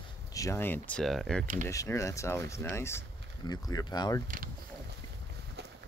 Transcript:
Giant air conditioner, that's always nice. Nuclear powered.